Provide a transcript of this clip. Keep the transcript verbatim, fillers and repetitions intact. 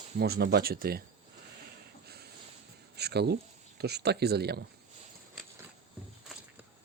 Можна бачити шкалу, тож так і зальємо.